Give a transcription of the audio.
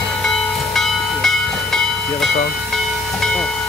The other phone? Oh.